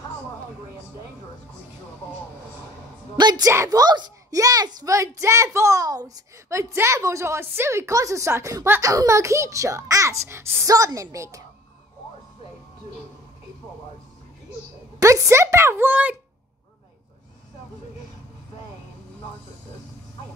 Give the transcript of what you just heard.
Power-hungry and dangerous creature of all. The devils? Yes, the devils! The devils are a silly conscious but I'm a creature as mimic. Of course they do. People are stupid. But simple one! Mermaids are selfish, vain narcissists.